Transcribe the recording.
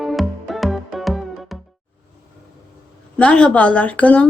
Merhabalar, kanalıma.